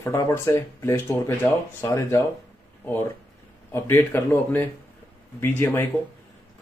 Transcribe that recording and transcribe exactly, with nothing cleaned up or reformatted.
फटाफट से play store पे जाओ, सारे जाओ और अपडेट कर लो अपने B G M I को।